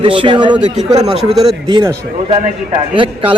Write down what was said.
উদ্দেশ্যই হলো যে কি করে মানুষের ভিতরে দিন আসে। এক।